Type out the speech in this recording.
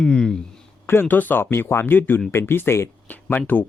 เครื่องทดสอบมีความยืดหยุ่นเป็นพิเศษ มันถูก